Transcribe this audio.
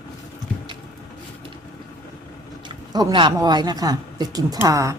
ต้มน้ำเอาไว้นะคะ จะกินชา